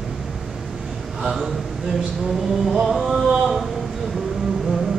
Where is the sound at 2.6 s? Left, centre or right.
Centre.